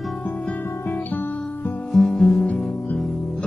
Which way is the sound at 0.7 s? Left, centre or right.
Left.